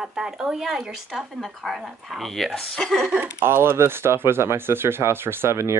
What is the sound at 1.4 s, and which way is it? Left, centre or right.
Speech, centre.